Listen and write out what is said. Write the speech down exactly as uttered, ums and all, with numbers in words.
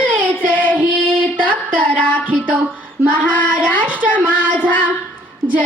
दिल्लीचेही तख्त राखितो महाराष्ट्र माझा. जय.